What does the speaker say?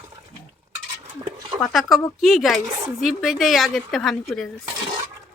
কথা কব কি গাইস, জিভ বেঁধেই আগের তে ভানি করে যাচ্ছে।